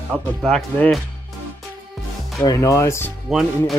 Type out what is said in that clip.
Up the back there. Very nice. One in